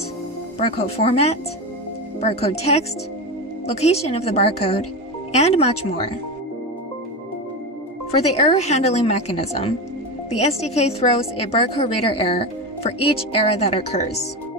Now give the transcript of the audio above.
barcode format, barcode text, location of the barcode, and much more. For the error handling mechanism, the SDK throws a BarcodeReader error for each error that occurs.